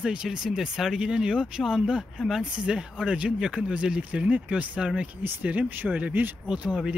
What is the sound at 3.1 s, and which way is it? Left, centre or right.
Speech, right.